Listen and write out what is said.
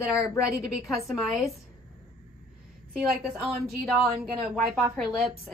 That are ready to be customized. See, like this OMG doll, I'm gonna wipe off her lips.